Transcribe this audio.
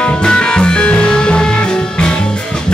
(no speech)